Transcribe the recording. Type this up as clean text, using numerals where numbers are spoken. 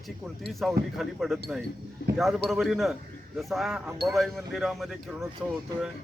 कोणतीही सावली खाली पडत नाही. त्याचबरोबरीनं जसा अंबाबाई मंदिरामध्ये किरणोत्सव होतोय.